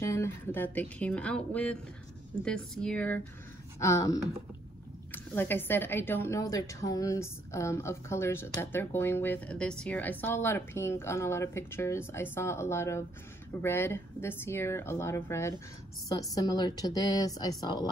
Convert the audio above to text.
That they came out with this year. Like I said, I don't know the tones of colors that they're going with this year. I saw a lot of pink on a lot of pictures. I saw a lot of red this year, a lot of red, so similar to this. I saw a lot.